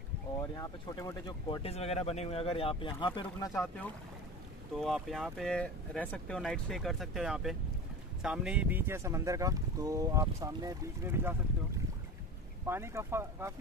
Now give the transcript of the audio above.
और यहाँ पे छोटे मोटे जो कॉटेज वगैरह बने हुए हैं, अगर आप यहाँ पे रुकना चाहते हो तो आप यहाँ पे रह सकते हो, नाइट स्टे कर सकते हो। यहाँ पे सामने ही बीच है समंदर का, तो आप सामने बीच में भी जा सकते हो। पानी का काफ़ी।